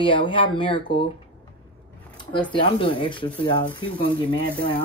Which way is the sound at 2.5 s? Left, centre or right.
Left.